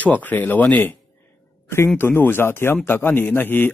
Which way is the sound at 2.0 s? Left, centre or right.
Left.